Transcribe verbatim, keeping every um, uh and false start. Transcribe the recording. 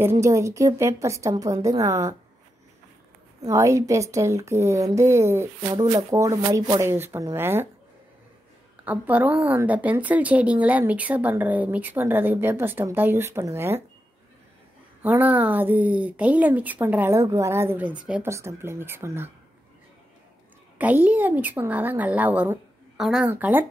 தெரிஞ்ச வரைக்கும் paper stump வந்து நான் ஆயில் பேஸ்டலுக்கு வந்து நடுவில் கோடு மாதிரி போட யூஸ் பண்ணுவேன். அப்புறம் அந்த பென்சில் ஷேடிங்கில் மிக்ஸை பண்ணுற மிக்ஸ் பண்ணுறதுக்கு பேப்பர் ஸ்டம்ப் தான் யூஸ் பண்ணுவேன். ஆனால் அது கையில் மிக்ஸ் பண்ணுற அளவுக்கு வராது ஃப்ரெண்ட்ஸ். பேப்பர் ஸ்டம்பில் மிக்ஸ் பண்ணால் கையில் மிக்ஸ் பண்ணால் தான் நல்லா வரும். ஆனால் கலர்.